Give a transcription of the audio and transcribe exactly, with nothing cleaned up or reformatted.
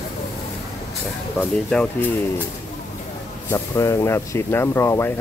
ตอนนี้เจ้าที่ ดับเพลิงนะครับฉีดน้ำรอไว้